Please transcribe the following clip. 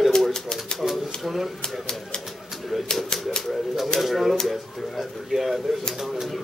Devil Wears Prada. Oh, this one up? Yeah. The Red Apparatus. I've heard of those guys. Yeah, there's a song.